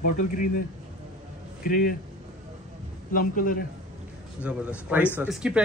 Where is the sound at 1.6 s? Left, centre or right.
Left.